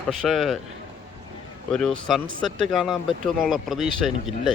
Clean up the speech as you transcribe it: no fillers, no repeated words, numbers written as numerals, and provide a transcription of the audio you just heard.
പക്ഷേ ഒരു സൺസെറ്റ് കാണാൻ പറ്റുമെന്നുള്ള പ്രതീക്ഷ എനിക്കില്ല.